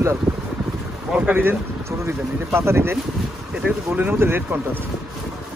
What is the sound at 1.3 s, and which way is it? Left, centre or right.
Speech, right.